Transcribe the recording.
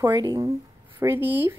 Recording for the evening.